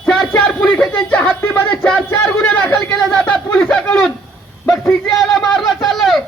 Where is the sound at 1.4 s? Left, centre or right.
Left.